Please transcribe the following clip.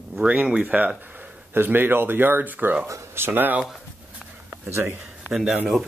Rain we've had has made all the yards grow. So now, as I bend down to open